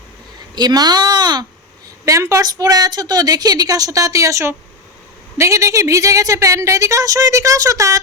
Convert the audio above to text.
এ মা, প্যাম্পার্স পরে আছো তো, দেখি এদিকে আসো, তাড়াতাড়ি আসো, দেখি দেখি ভিজে গেছে প্যান্টটা, এদিকে আসো, এদিকে আসো।